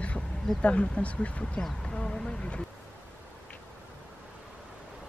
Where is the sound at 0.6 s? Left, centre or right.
Left.